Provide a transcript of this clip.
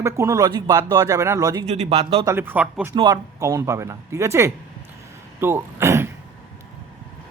কোনো লজিক বাদ দেওয়া যাবে না। লজিক যদি বাদ দাও, তাহলে শর্ট প্রশ্ন আর কমন পাবে না, ঠিক আছে? তো।